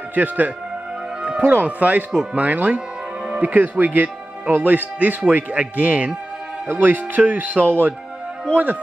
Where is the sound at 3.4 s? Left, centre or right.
Right.